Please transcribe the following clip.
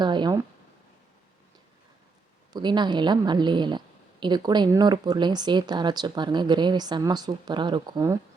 வெங்காயம், புதினா இலை, மல்லி இலை, இது கூட இன்னொரு பொருளையும் சேர்த்து அரைச்சி பாருங்கள். கிரேவி செம்ம சூப்பராக இருக்கும்.